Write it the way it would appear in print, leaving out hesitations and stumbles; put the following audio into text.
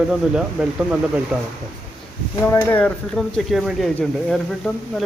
ഒന്നുമില്ല, ബെൽറ്റും നല്ല ബെൽറ്റാണ് കേട്ടോ. ഇനി നമ്മളതിന്റെ എയർ ഫിൽറ്റർ ഒന്ന് ചെക്ക് ചെയ്യാൻ വേണ്ടി അയച്ചിട്ടുണ്ട്. എയർ ഫിൽറ്ററും നല്ല.